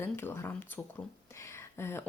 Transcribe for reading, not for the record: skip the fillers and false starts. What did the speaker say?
1 кг цукру.